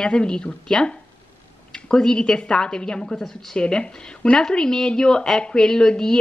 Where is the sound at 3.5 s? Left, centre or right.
Left.